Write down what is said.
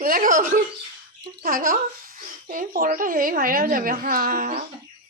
দেখো, থাকাও, এই পরোটা হেভি ভাইরাল যাবে। হ্যাঁ।